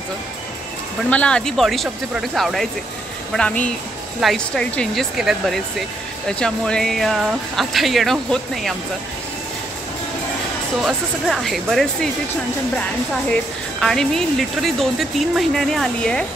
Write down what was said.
पण मला आधी बॉडी शॉपचे प्रोडक्ट्स आवडायचे, पण आम्ही लाईफस्टाईल चेंजेस केल्यात बरेचसे, त्याच्यामुळे आता येणं होत नाही आमचं. सो असं सगळं आहे. बरेचसे इथे छान छान ब्रँड्स आहेत आणि मी लिटरली 2 ते 3 महिन्याने आली आहे.